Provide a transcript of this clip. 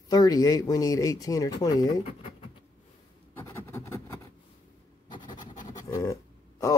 38, we need 18 or 28. Yeah. Oh,